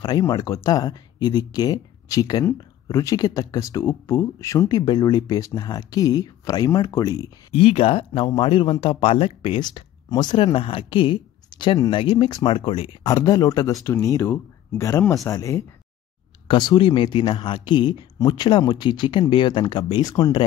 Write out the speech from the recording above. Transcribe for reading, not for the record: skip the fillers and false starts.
Fry ಮಾಡ್ಕೋತಾ ಇದಕ್ಕೆ chicken, ರುಚಿಗೆ ತಕ್ಕಷ್ಟು ಉಪ್ಪು, ಶುಂಠಿ ಬೆಳ್ಳುಳ್ಳಿ ಪೇಸ್ಟ್ನ ಹಾಕಿ ಫ್ರೈ ಮಾಡ್ಕೊಳ್ಳಿ. ಈಗ ನಾವು ಮಾಡಿರುವಂಥ ಪಾಲಕ್ ಪೇಸ್ಟ್, ಮೊಸರನ್ನು ಹಾಕಿ ಚೆನ್ನಾಗಿ ಮಿಕ್ಸ್ ಮಾಡ್ಕೊಳ್ಳಿ. ಅರ್ಧ ಲೋಟದಷ್ಟು ನೀರು, ಗರಂ ಮಸಾಲೆ, ಕಸೂರಿ ಮೇಥಿನ ಹಾಕಿ ಮುಚ್ಚಳ ಮುಚ್ಚಿ ಚಿಕನ್ ಬೇಯೋ ತನಕ ಬೇಯಿಸ್ಕೊಂಡ್ರೆ.